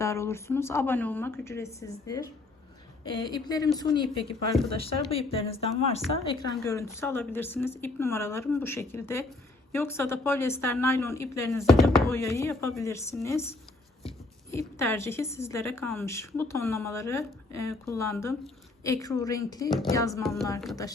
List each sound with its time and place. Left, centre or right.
0.0 s a woman's voice: centre
14.5 s a woman's voice: centre